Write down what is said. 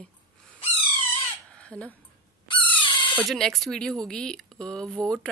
है ना। और जो नेक्स्ट वीडियो होगी वो।